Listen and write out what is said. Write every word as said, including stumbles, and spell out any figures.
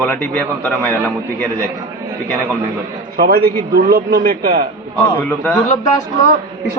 গলা টিপি এখন তোরা মাইরালাম, তুই কেন যাইতে, তুই কেন কমপ্লেন করতে? সবাই দেখি দুর্লভ নামে একটা দুর্লভ দাস। দুর্লভ দাস হলো। পিছন।